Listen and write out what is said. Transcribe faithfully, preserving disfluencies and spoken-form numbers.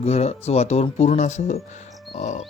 घराचं वातावरण पूर्ण असं.